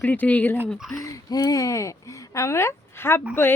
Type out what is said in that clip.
Complete হয়ে গেলাম। হ্যাঁ, আমরা হাফ।